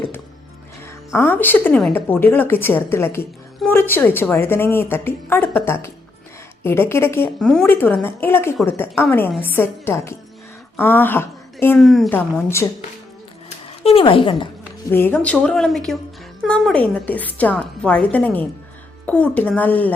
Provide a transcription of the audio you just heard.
എടുത്തു. ആവശ്യത്തിന് വേണ്ട പൊടികളൊക്കെ ചേർത്തിളക്കി മുറിച്ചു വെച്ച് വഴുതനങ്ങയെ തട്ടി അടുപ്പത്താക്കി. ഇടയ്ക്കിടയ്ക്ക് മൂടി തുറന്ന് ഇളക്കി കൊടുത്ത് അവനെ അങ്ങ് സെറ്റാക്കി. ആഹാ, എന്താ മൊഞ്ച്! ഇനി വൈകണ്ട, വേഗം ചോറ് വിളമ്പിക്കൂ. നമ്മുടെ ഇന്നത്തെ സ്റ്റാർ വഴുതനങ്ങയും കൂട്ടിന് നല്ല